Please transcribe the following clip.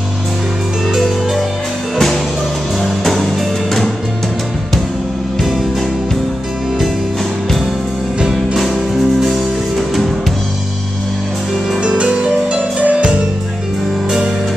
(no speech)